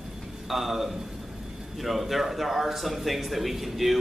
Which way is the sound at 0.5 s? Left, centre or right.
Centre.